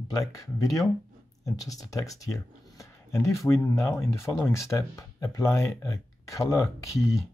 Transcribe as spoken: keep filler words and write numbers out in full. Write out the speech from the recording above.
Black video and just the text here. And if we now in the following step apply a color key.